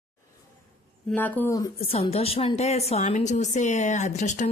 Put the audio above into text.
నాకు సంతోషం అంటే స్వామిని చూసే అదృష్టం.